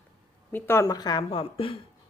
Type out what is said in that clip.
มีตอนมะขามพร้อม